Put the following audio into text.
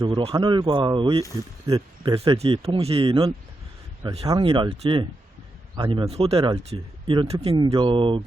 하늘과의 메시지 통신은 향이랄지 아니면 소대랄지 이런 특징적.